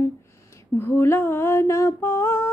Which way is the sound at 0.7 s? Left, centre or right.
Left.